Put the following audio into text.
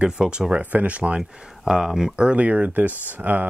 Good folks over at Finish Line. Earlier this